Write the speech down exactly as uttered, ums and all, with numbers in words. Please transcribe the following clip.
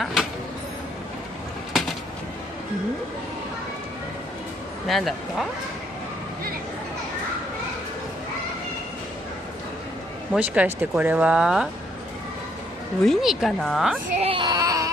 ん？なんだった？もしかしてこれはウィニーかな？